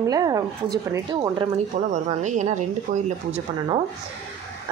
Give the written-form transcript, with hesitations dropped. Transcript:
பூஜை பண்ணிவிட்டு 1:30 மணி போல் வருவாங்க. ஏன்னா 2 கோயிலில் பூஜை பண்ணணும்.